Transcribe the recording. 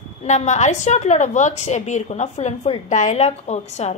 நம்ம அரிஸ்டாட்டிலோட ஒர்க்ஸ் எப்படி இருக்குன்னா full and full dialogue ஒர்க்ஸாக.